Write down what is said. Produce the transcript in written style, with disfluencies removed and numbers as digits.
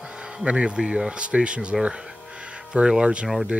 Many of the stations are very large in our day.